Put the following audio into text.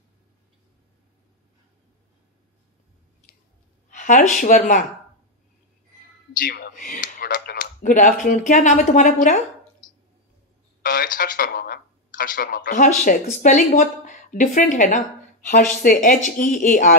Harsh Verma. Ji ma'am, good afternoon. Good afternoon. क्या नाम है तुम्हारा पूरा? It's Harsh Verma ma'am. Harsh Verma. Harsh है, स्पेलिंग बहुत डिफरेंट है ना हर्ष से, HEARSH।